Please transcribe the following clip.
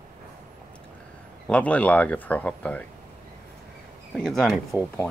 Lovely lager for a hot day. I think it's only 4.